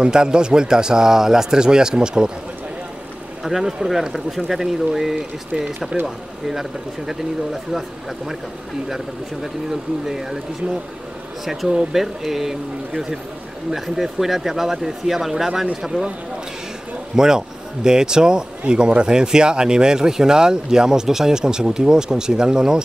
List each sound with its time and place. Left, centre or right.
0.0 s a man's voice: right
3.4 s speech: centre
5.5 s a man's voice: centre
6.0 s speech: centre
8.8 s speech: centre
11.9 s speech: centre
17.1 s speech: centre